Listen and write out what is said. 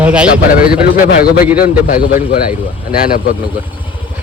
પેલું મેં ભાર્ગવભાઈ કીધું ને તે ભાર્ગવભાઈનું ઘર આવ્યું અને આના પગનું ઘર.